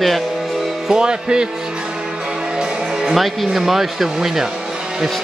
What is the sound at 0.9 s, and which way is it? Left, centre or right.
Speech, right.